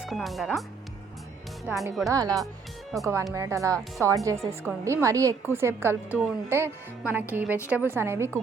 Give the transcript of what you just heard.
చేసుకున్నాం కదా, దాన్ని కూడా అలా ఒక 1 మినిట్ అలా సాట్ చేసేసుకోండి. మరీ ఎక్కువసేపు కలుపుతూ ఉంటే మనకి వెజిటేబుల్స్ అనేవి కుక్.